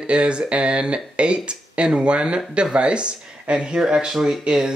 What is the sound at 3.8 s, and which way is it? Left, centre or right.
Speech, centre.